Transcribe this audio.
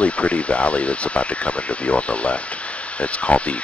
Pretty valley that's about to come into view on the left. It's called the